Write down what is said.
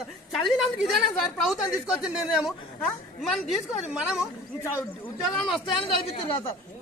చదివినందుకు ఇదేనా సార్ ప్రభుత్వం తీసుకొచ్చింది నిర్ణయము? మనం తీసుకోవచ్చు, మనము ఉద్యోగాలు వస్తాయని చదివించారు కదా సార్.